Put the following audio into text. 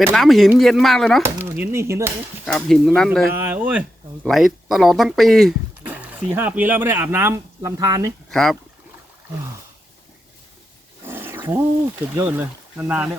เป็นน้ำหินเย็นมากเลยเนาะ เออหินนี่หินด้วย ครับหินตรงนั้นเลย สบายโอ้ย ไหลตลอดทั้งปี 4-5 ปีแล้วไม่ได้อาบน้ำลำธารนี่ ครับ โอ้สุดยอดเลย นานๆเนี่ย